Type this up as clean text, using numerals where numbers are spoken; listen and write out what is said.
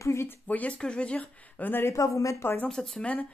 Plus vite. Vous voyez ce que je veux dire? N'allez pas vous mettre, par exemple, cette semaine,